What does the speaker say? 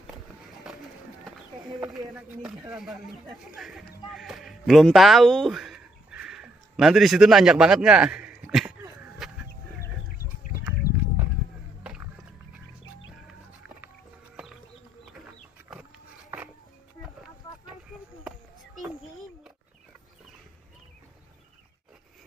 Kayaknya lebih enak ini jalan barunya. Belum tahu. Nanti di situ nanjak banget nggak? Tinggi ini.